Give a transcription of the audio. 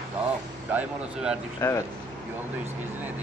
Tamam. Çay molası verdik şimdi. Evet. Yoldayız. Ezine'deyiz.